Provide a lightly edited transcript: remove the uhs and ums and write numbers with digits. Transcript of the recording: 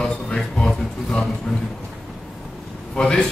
Of exports in 2021. For this